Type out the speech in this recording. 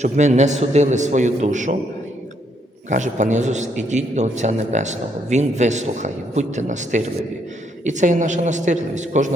Щоб ми не судили свою душу, каже пан Ісус, ідіть до Отця Небесного, Він вислухає, будьте настирливі. І це є наша настирливість. Кожного.